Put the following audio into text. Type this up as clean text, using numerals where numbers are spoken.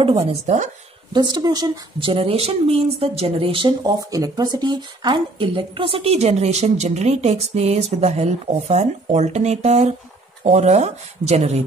One is the distribution. Generation means the generation of electricity, and electricity generation generally takes place with the help of an alternator or a generator.